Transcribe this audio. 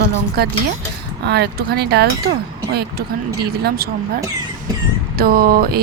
লঙ্কা দিয়ে, আর একটুখানি ডাল, তো ওই একটুখানি দিয়ে দিলাম সম্ভার। তো।